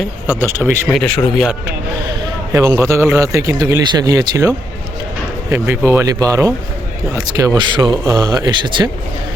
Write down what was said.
রাত 10টা 20 মিনিটে সুরভি 8। এবং গতকাল রাতে কিন্তু ইলিশা গিয়েছিল এমভি পূবালী 12, আজকে অবশ্য এসেছে।